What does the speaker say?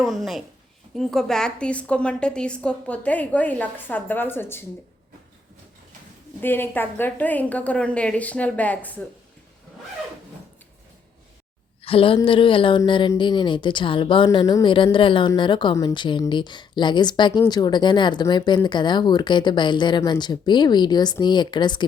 ఉన్నాయి. ఇంకో బ్యాగ్ తీసుకోమంటే తీసుకోకపోతే ఇగో ఇలా సర్దవలసి వచ్చింది. దీనికి తగ్గట్టు ఇంకొక 2 additional bags. Hello అందరూ ఎలా ఉన్నారండి? నేనైతే చాలా బాగున్నాను. మీరందరూ ఎలా ఉన్నారో కామెంట్ చేయండి. లగేజ్ ప్యాకింగ్ చూడగానే అర్థమైపోయింది కదా ఊరికైతే బయలుదేరామని చెప్పి. వీడియోస్ని ఎక్కడ స్కిప్